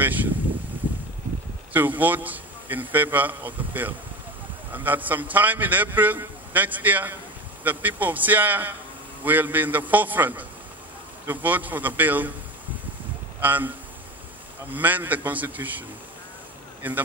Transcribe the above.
To vote in favor of the bill. And that sometime in April next year, the people of Siaya will be in the forefront to vote for the bill and amend the constitution in the